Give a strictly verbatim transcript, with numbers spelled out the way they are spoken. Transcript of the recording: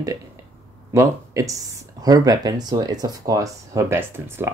Well, it's her weapon, so it's of course her best in slot.